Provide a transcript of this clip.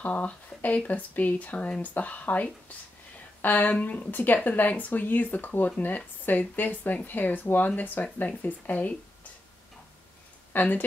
Half a plus b times the height. To get the lengths, we'll use the coordinates. So this length here is 1, this length is 8. And the